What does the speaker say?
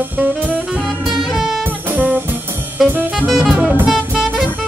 (no speech)